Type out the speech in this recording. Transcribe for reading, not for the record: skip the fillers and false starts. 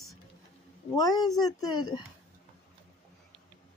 Why is it that...